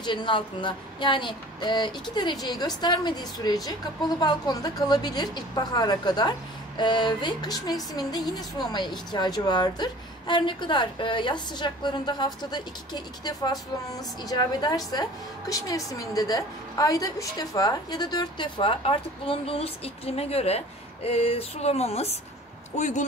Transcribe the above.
Derecenin altında, yani 2 dereceyi göstermediği sürece kapalı balkonda kalabilir ilkbahara kadar ve kış mevsiminde yine sulamaya ihtiyacı vardır. Her ne kadar yaz sıcaklarında haftada iki defa sulamamız icap ederse, kış mevsiminde de ayda 3 defa ya da 4 defa artık bulunduğunuz iklime göre sulamamız uygun.